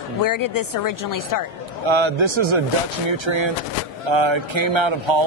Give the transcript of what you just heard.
Where did this originally start? This is a Dutch nutrient. It came out of Holland.